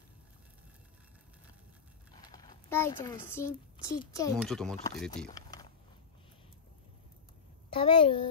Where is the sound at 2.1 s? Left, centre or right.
Centre.